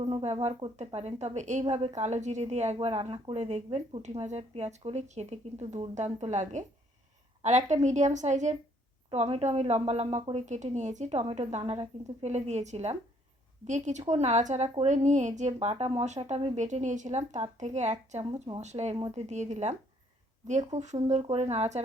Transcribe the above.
ব্যবহার করতে পারেন, তবে এইভাবে কালো জিরে দিয়ে একবার রান্না করে দেখবেন, পুঁটি মাছ আর পেঁয়াজ কলি খেতে কিন্তু দুর্দান্ত লাগে। আর একটা মিডিয়াম সাইজের টমেটো আমি লম্বা লম্বা করে কেটে নিয়েছি, টমেটোর দানাটা কিন্তু ফেলে দিয়েছিলাম। দিয়ে কিছুক্ষণ নাড়াচাড়া করে নিয়ে যে বাটা মশলাটা আমি বেটে নিয়েছিলাম তার থেকে 1 চামচ মশলা এর মধ্যে দিয়ে দিলাম। দিয়ে খুব সুন্দর করে নাড়াচাড়া।